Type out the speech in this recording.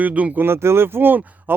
Думку на телефон. А